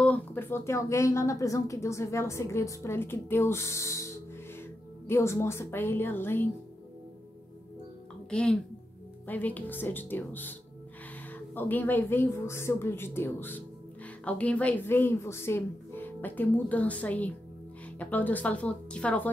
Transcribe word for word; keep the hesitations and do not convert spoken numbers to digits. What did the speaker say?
O copeiro falou, tem alguém lá na prisão que Deus revela segredos para ele, que Deus, Deus mostra para ele além. Alguém vai ver que você é de Deus. Alguém vai ver em você o brilho de Deus. Alguém vai ver em você, vai ter mudança aí. E a palavra de Deus fala, falou que Faraó falou,